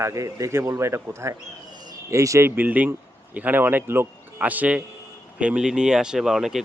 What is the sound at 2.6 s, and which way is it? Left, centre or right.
Speech, right.